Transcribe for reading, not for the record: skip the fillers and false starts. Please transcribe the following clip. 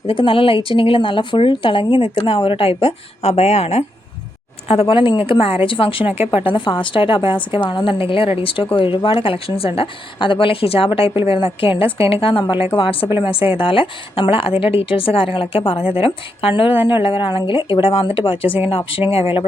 ഇതൊക്കെ നല്ല ലൈറ്റനിങ്ങിൽ നല്ല ഫുൾ തിളങ്ങി നിൽക്കുന്ന ആ ഒരു ടൈപ്പ് അബയാണ്. അതുപോലെ നിങ്ങൾക്ക് മാരേജ് ഫംഗ്ഷനൊക്കെ പെട്ടെന്ന് ഫാസ്റ്റായിട്ട് അബയാസൊക്കെ വേണമെന്നുണ്ടെങ്കിൽ റെഡി സ്റ്റോക്ക് ഒരുപാട് കളക്ഷൻസ് ഉണ്ട്. അതുപോലെ ഹിജാബ് ടൈപ്പിൽ വരുന്നൊക്കെ ഉണ്ട്. സ്ക്രീനിൽ കാണുന്ന നമ്പറിലേക്ക് വാട്സപ്പിൽ മെസ്സേജ് ചെയ്താൽ നമ്മൾ അതിന്റെ ഡീറ്റെയിൽസ് കാര്യങ്ങളൊക്കെ പറഞ്ഞു തരും. കണ്ണൂർ തന്നെ ഉള്ളവരാണെങ്കിൽ ഇവിടെ വന്നിട്ട് പർച്ചേസ് ചെയ്യേണ്ട ഓപ്ഷനിങ് അവൈലബിൾ.